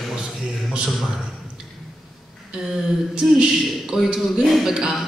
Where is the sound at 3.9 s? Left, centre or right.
Centre.